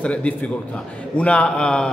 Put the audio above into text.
Difficoltà. Una